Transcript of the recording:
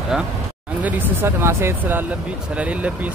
እንግዲህ ስሰጥ ማሳየት ስላለብኝ ስለሌለብኝ።